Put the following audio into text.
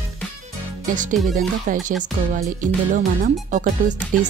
Next ఈ విధంగా fry చేసుకోవాలి. ఇందులో మనం ఒక 2 టీ